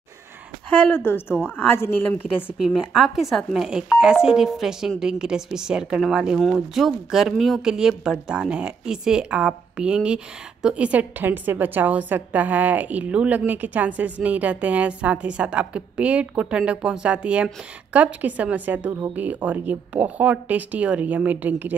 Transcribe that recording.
Hello दोस्तों, आज नीलम की रेसिपी में आपके साथ मैं एक ऐसी रिफ्रेशिंग ड्रिंक की रेसिपी शेयर करने वाली हूँ जो गर्मियों के लिए वरदान है। इसे आप पिएंगी तो इसे ठंड से बचाव हो सकता है, लू लगने के चांसेस नहीं रहते हैं, साथ ही साथ आपके पेट को ठंडक पहुंचाती है, कब्ज की समस्या दूर होगी और ये बहुत टेस्टी और यमी ड्रिंक की।